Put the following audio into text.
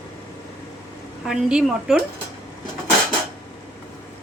Handi mutton.